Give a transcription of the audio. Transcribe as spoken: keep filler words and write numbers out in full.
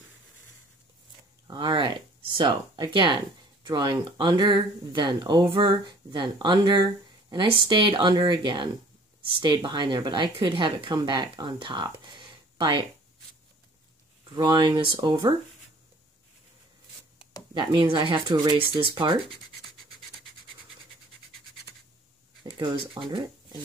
All right, so again, drawing under, then over, then under, and I stayed under again, stayed behind there, but I could have it come back on top. By drawing this over, that means I have to erase this part that goes under it. And